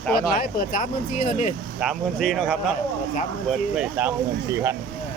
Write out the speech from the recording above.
เปิดหลายเปิด34,000เท่านี้ 34,000เนาะครับเนาะ เปิด34,000 เปิดไว้34,000